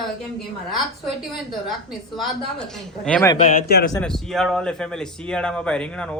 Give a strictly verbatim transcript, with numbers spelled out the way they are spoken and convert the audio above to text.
કેમ કે એમાં રાખ સોટી હોય ને તો રાખની સ્વાદ આવે કઈ ઘટે. એમાંય ભાઈ અત્યારે છે ને શિયાળો હાલે ફેમિલી, શિયાળામાં ભાઈ રીંગણાનો.